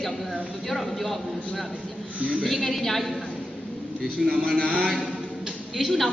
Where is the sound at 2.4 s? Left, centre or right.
Centre.